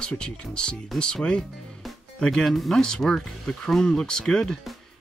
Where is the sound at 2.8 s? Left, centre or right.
Centre.